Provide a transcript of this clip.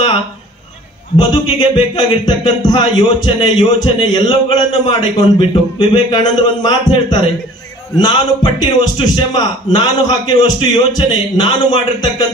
ಬದುಕಿಗೆ ಬೇಕಾಗಿರ್ತಕ್ಕಂತಹ ಯೋಚನೆ ಎಲ್ಲವುಗಳನ್ನು ಮಾಡಿಕೊಂಡ್ಬಿಟ್ಟು ವಿವೇಕಾನಂದರು ಒಂದು ಮಾತು ಹೇಳ್ತಾರೆ, ನಾನು ಪಟ್ಟಿರುವಷ್ಟು ಶ್ರಮ, ನಾನು ಹಾಕಿರುವಷ್ಟು ಯೋಚನೆ, ನಾನು ಮಾಡಿರ್ತಕ್ಕಂಥ.